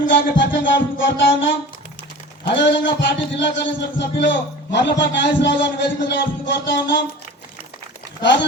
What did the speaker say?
గారిని పరిచయం కావాల్సింది కోరుతా ఉన్నాం. అదేవిధంగా పార్టీ జిల్లా కార్యదర్శి సభ్యులు మర్లపాటి నాగేశ్వరరావు గారిని వేదిక మీద రావాల్సింది కోరుతా ఉన్నాం.